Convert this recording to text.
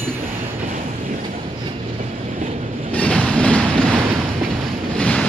(no speech)